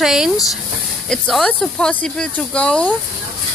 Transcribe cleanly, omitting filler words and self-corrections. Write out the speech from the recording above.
Change. It's also possible to go.